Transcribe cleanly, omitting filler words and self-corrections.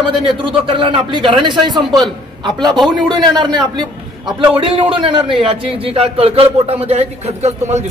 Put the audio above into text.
मध्ये नेतृत्व करेल आणि आपली घराणेशाही संपल, आपला भाऊ निवडून येणार नाही, आपला वडील निवडून येणार नाही, याची जी काय कळकळ पोटामध्ये आहे ती खदखद तुम्हाला.